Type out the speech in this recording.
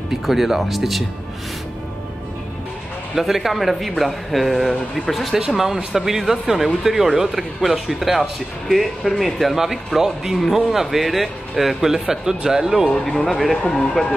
Piccoli elastici. La telecamera vibra di per sé stessa, ma ha una stabilizzazione ulteriore oltre che quella sui tre assi, che permette al Mavic Pro di non avere quell'effetto jello o di non avere comunque.